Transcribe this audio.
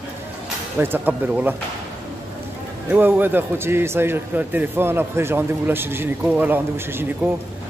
الله يتقبل والله. ايوا هو هذا خوتي، ça y est, j'ai récupéré le téléphone. Après j'ai rendez-vous là chez le gynéco, voilà, rendez-vous chez le gynéco.